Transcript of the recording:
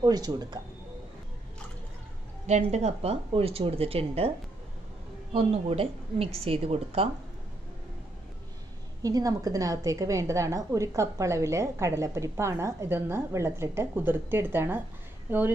ഒഴിച്ചു കൊടുക്കാം. 2 കപ്പ് ഒഴിച്ചു കൊടുത്തിട്ടുണ്ട്. ഒന്നുകൂടെ മിക്സ് ചെയ്ത് കൊടുക്കാം. ഇനി നമുക്കിതിനകത്തേക്ക് വേണ്ടതാണ് ഒരു കപ്പ് അളവിൽ കടലപ്പരിപ്പാണ്. ഇതൊന്ന് വെള്ളത്തിലിട്ട് കുതിർത്തിയെടുത്താണ്. ഒരു